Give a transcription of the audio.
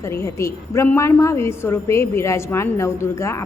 કરી હતી. બ્રહ્માંડમાં વિવિધ સ્વરૂપે બિરાજમાન નવદુર્ગા.